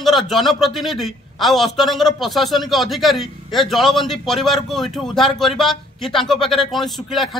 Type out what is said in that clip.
ଜନପ୍ରତିନିଧି ଆଉ ଅସ୍ତରଙ୍ଗର ପ୍ରଶାସନିକ ଅଧିକାରୀ ଏ ଜଳବନ୍ଦୀ ପରିବାରକୁ ଏଠୁ ଉଦ୍ଧାର କରିବା କି ତାଙ୍କ ପାଖରେ କୌଣସି ଶୁଖିଲା।